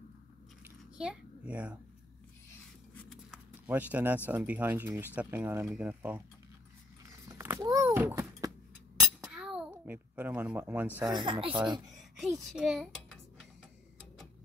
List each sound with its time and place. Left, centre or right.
0.9 s a child's voice: centre
2.9 s a sound: centre
4.3 s speech: centre
7.1 s a sound: centre
11.0 s speech: centre
12.2 s a child's voice: centre